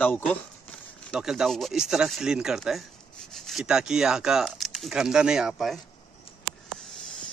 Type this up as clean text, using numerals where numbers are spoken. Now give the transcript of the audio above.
दाऊ को, लोकल दाऊ को इस तरह क्लीन करता है कि ताकि यहाँ का गंदा नहीं आ पाए।